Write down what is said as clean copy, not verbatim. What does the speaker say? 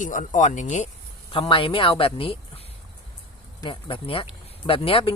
กิ่งอ่อนๆอย่างนี้ทำไมไม่เอาแบบนี้ เนี่ยแบบเนี้ยเป็น